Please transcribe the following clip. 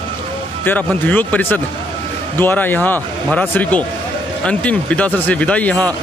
तेरापंथ युवक परिषद द्वारा यहाँ महाराज श्री को अंतिम विदासर से विदाई यहाँ।